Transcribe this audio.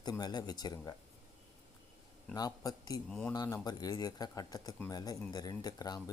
மேலே வச்சுருங்க. 43ஆம் நம்பர் எழுதியிருக்கிற கட்டத்துக்கு மேலே இந்த ரெண்டு கிராம்பு.